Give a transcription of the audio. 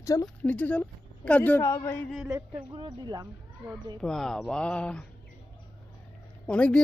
চলো নিচে চলো। কাজ সব এই যে ল্যাপটপ গুলো দিলাম রোদে। বাবা, অনেকদিন।